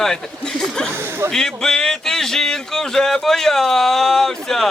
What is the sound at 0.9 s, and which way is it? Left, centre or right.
Speech, right.